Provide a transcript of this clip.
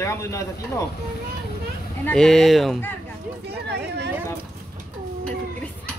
Llegamos de una vez aquí, ¿no?